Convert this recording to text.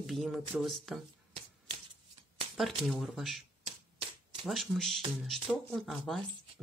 Любимый просто. Партнер ваш. Ваш мужчина. Что он о вас